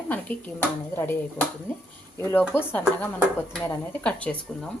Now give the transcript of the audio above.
మనకి కీమా అనేది రెడీ అయిపోతుంది. ఈలోపు సన్నగా మనం కొత్తిమీర అనేది కట్ చేసుకుందాం.